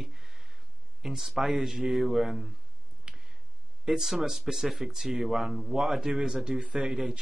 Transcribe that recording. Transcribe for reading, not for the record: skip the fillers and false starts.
inspires you and it's something specific to you. And what I do is I do 30-day